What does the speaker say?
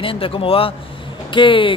Entra, cómo va, qué